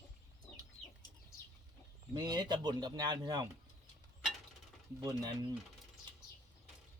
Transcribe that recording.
มีแต่บุญกับงานพี่น้อง บุญนั้น